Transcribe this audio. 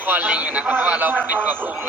ครลิงอยู่นะครับเพราะว่าเราปิดปรับปรุง